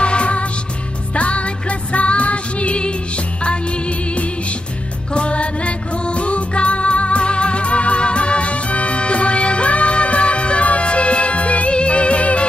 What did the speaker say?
Stále klesáš níž a níž, kolem nekoukáš. Tvoje máma plačící.